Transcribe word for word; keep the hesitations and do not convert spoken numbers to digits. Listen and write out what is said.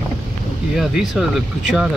Yeah, these are the cucharas.